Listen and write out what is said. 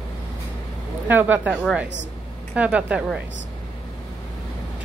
How about that rice? How about that rice?